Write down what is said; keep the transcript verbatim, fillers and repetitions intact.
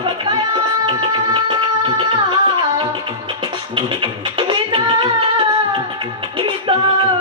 कया विना.